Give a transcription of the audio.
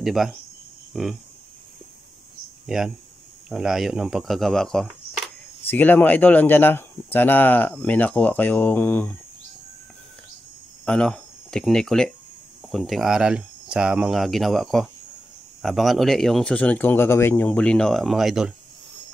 Di ba? Yan. Ang layo ng pagkagawa ko. Sige lang mga idol, andyan na. Sana may nakuha kayong teknik uli. Kunting aral sa mga ginawa ko. Abangan uli yung susunod kong gagawin, yung bulinaw mga idol.